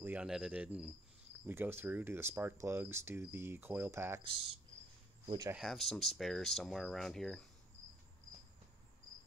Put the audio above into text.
Unedited, and we go through, do the spark plugs, do the coil packs, which I have some spares somewhere around here.